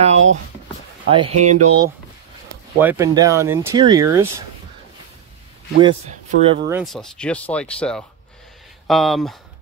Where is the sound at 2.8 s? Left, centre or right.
Centre.